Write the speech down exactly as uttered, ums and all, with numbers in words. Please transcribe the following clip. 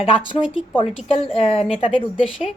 রাজনৈতিক পলিটিক্যাল নেতাদের উদ্দেশ্যে।